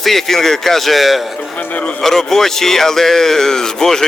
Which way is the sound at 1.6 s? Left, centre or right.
Left.